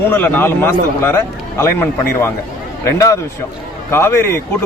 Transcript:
3 இல்ல 4 மாசத்துக்குள்ளார அலைன்மெண்ட் பண்ணிடுவாங்க. ரெண்டாவது விஷயம், காவேரி கூட்டு